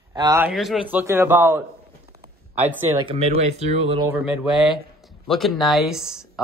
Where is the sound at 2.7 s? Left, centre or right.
Centre.